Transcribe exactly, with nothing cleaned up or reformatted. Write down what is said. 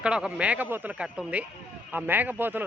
ఇక్కడ ఒక మేకపోతుల కట్ట ఉంది. ఆ మేకపోతులు.